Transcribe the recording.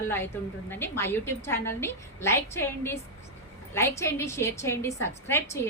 అవుతుంటుందండి. మా యూట్యూబ్ ఛానల్ని లైక్ చేయండి, షేర్ చేయండి, సబ్స్క్రైబ్ చేయండి.